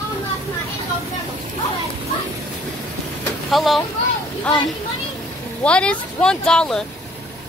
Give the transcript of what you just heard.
Hello. What is $1?